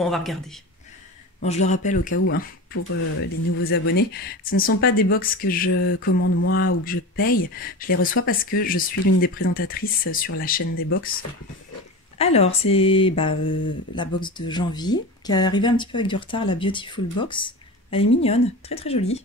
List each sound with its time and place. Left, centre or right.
0.0 s speech: centre
1.4 s speech: centre
2.1 s speech: left
12.2 s speech: centre